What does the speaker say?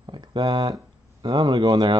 Like that. And I'm going to go in there.